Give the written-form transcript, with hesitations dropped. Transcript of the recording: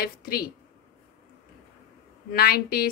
3 90।